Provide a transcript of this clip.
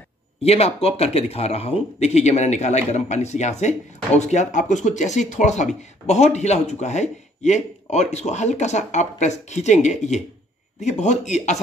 ये मैं आपको अब करके दिखा रहा हूँ। देखिए ये मैंने निकाला है गर्म पानी से यहाँ से, और उसके बाद आपको इसको जैसे ही थोड़ा सा भी बहुत ढीला हो चुका है ये, और इसको हल्का सा आप प्रेस खींचेंगे, ये देखिए बहुत आसानी।